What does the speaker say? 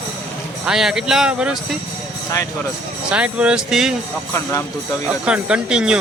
અહીંયા કેટલા વર્ષથી? 60 વર્ષ. 60 વર્ષથી. અખંડ રામધૂન અવિરત. અખંડ કન્ટિન્યુ.